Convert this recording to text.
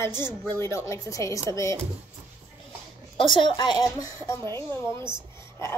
I just really don't like the taste of it. Also, I'm wearing my mom's.